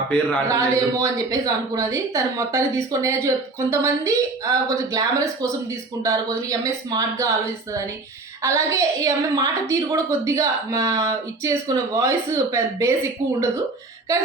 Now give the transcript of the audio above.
పేరు రావట్లేదు. రాదేమో అని చెప్పేసి అనుకున్నది. తను మొత్తాన్ని తీసుకునే కొంతమంది కొంచెం గ్లామరస్ కోసం తీసుకుంటారు, కొంచెం ఈ అమ్మాయి స్మార్ట్ గా ఆలోచిస్తుందని. అలాగే ఈ అమ్మాయి మాట తీరు కూడా కొద్దిగా ఇచ్చేసుకున్న వాయిస్ బేస్ ఎక్కువ ఉండదు. కానీ.